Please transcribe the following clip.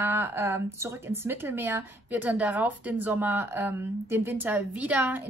Zurück ins Mittelmeer, wird dann darauf den Sommer, den Winter wieder in